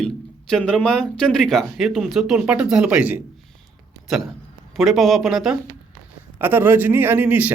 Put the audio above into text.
चंद्रमा, चंद्रिका हे तुमचं तोंडपाठच झालं पाहिजे. चला, पुढे पाहू आपण आता. आता रजनी आणि निशा.